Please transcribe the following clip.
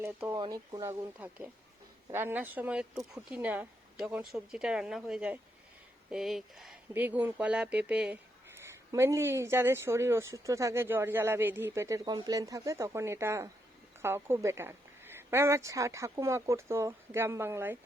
তো অনেক গুণাগুণ থাকে। রান্নার সময় একটু ফুটি না, যখন সবজিটা রান্না হয়ে যায়, এই বেগুন, কলা, পেঁপে, মেনলি যাদের শরীর অসুস্থ থাকে, জ্বর জ্বালা বেঁধি, পেটের কমপ্লেন থাকে, তখন এটা খাওয়া খুব বেটার। মানে আমার ঠাকুমা করতো গ্রাম বাংলায়।